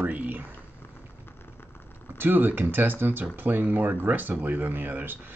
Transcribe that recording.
Two of the contestants are playing more aggressively than the others.